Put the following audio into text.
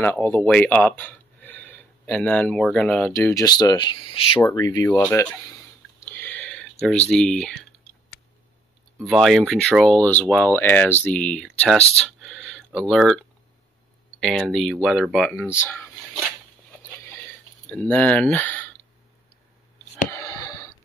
All the way up, and then we're gonna do just a short review of it. There's the volume control as well as the test alert and the weather buttons. And then